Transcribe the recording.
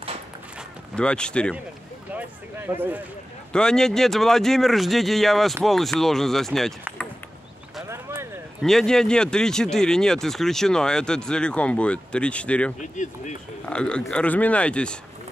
2-4. То нет, нет, Владимир, ждите, я вас полностью должен заснять. Нет, нет, нет, 3-4, нет, исключено, это целиком будет. 3-4. Разминайтесь.